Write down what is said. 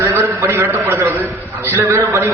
சில பேருக்கு பனி விரட்டப்படுகிறது, சில பேர் பனி.